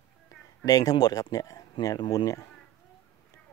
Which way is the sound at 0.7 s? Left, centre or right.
Left.